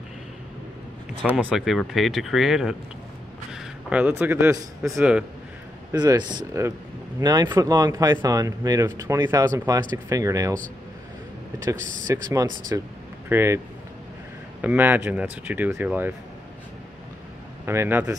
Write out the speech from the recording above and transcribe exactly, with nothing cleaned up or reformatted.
It's almost like they were paid to create it. All right, let's look at this. This is a this is a, a nine foot long python made of twenty thousand plastic fingernails. It took six months to create. Imagine that's what you do with your life. I mean, not that